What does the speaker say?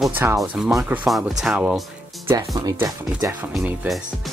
Towel, it's a microfiber towel. Definitely, definitely, definitely need this.